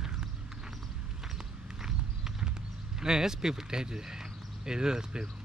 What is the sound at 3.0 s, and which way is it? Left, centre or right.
Speech, centre.